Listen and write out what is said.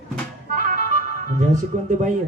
म्हणजे अशी कोणती बाई आहे?